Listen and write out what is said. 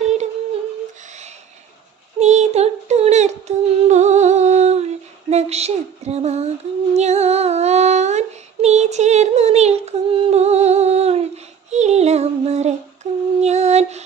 നീ തൊട്ടുണർത്തുമ്പോൾ നക്ഷത്രമാകും ഞാൻ, നീ ചേർന്നു നിൽക്കുമ്പോൾ എല്ലാം മറക്കും ഞാൻ.